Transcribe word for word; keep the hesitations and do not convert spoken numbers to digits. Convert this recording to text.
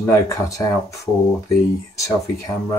No cutout for the selfie camera.